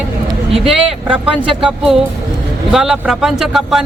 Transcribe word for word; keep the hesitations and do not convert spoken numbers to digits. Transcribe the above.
ఇదే ప్రపంచ కప్పు ఇవాళ ప్రపంచ కప్.